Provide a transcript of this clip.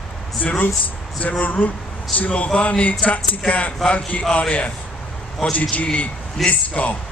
Zerutylowani taktykę walki RAF. Chodzili blisko.